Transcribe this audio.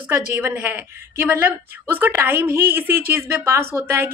उसका जीवन है कि मतलब उसको टाइम ही इसी चीज़ में पास होता है।